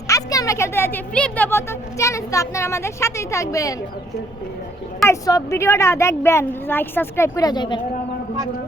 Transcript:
আজকে আমরা খেলতে যাচ্ছি ফ্লিপ the বোতল চ্যালেঞ্জ, তো আপনারা আমাদের সাথেই থাকবেন। সব ভিডিওটা দেখবেন, লাইক সাবস্ক্রাইব করে যাবেন।